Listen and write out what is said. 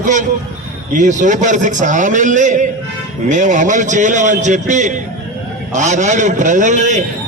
ఈ సూపర్ 6 హామీల్ని మేము అమలు చేయలేమని చెప్పి ఆనాడు ప్రజల్ని